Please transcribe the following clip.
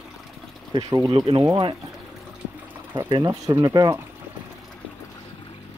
Fish are all looking alright. That'll be enough swimming about.